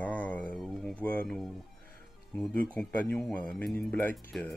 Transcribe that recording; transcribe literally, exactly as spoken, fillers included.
Hein, où on voit nos, nos deux compagnons euh, Men in Black.